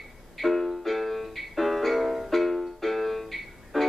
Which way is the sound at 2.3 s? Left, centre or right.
Centre.